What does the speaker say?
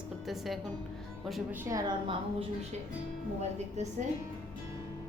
করতেছে এখন বসে বসে, আর আর মামু বসে বসে মোবাইল দেখতেছে।